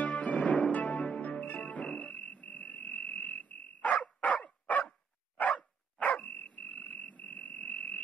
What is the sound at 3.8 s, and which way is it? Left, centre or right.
Dog, left.